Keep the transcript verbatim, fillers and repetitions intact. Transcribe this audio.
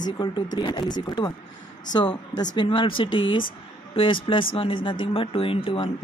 Equal to three and L is equal to one. So the spin multiplicity is two s plus one is nothing but two into one.